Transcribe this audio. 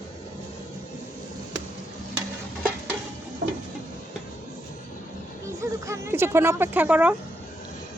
কিছুক্ষণ অপেক্ষা করো।